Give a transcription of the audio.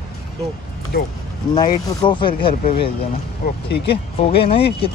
दो। नाइट को फिर घर पे भेज देना। ठीक है, हो गए ना ये?